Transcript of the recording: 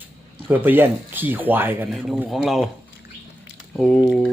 เพื่อไปแย่งขี้ควายกันนะครับเมนูของเรา โอ้